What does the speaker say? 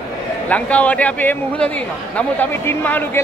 ලංකාව වටේ අපි මේ මුහුද තියෙනවා. නමුත් අපි ටින් මාළු.